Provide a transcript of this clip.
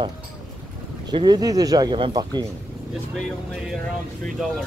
Je lui ai dit déjà qu'il y avait un parking. Just pay only around $3.